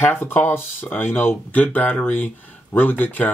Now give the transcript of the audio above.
Half the cost, you know, good battery, really good camera.